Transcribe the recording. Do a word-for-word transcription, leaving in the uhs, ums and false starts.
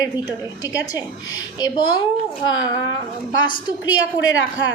ভিতরে, ঠিক আছে? এবং বাস্তুক্রিয়া করে রাখা।